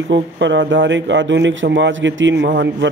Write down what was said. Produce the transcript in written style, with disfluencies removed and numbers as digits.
पर आधारित आधुनिक समाज के तीन महान वर्ग।